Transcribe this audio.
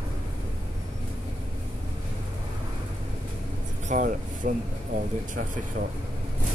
There's a car up front holding traffic up.